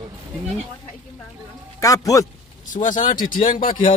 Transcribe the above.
Kabut. Suasana di Dieng pagi hari.